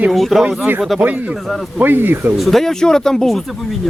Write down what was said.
Утра усі фотоапарати. Поїхали. Да я вчора там був. Що це поміняє?